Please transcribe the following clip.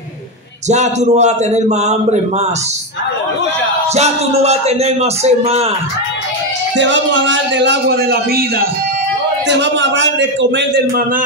Ya tú no vas a tener más hambre más. Ya tú no vas a tener más sed más. Te vamos a dar del agua de la vida. Te vamos a dar de comer del maná.